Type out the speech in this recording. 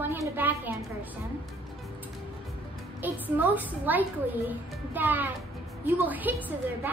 One-handed backhand person, it's most likely that you will hit to their